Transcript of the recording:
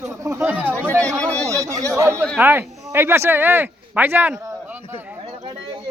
হ্যাঁ, এই পাশে, এই ভাইজান।